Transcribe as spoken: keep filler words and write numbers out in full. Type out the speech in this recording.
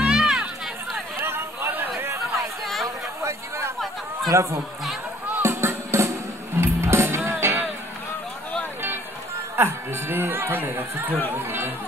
ครับผม อ่ะเดี๋ยวทีนี้พักเหนื่อยกันสักครู่หนึ่งครับผมนะ